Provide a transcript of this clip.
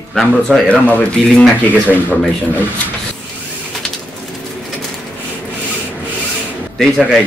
राम्रो छ। हेरौँ अब बिलिङमा के के छ इन्फर्मेसन है। त्यही छ गाइज।